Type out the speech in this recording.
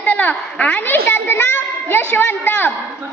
आणि त्यांचं नाव यशवंत.